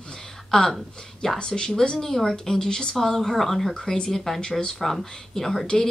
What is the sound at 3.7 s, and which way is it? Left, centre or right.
Speech, left.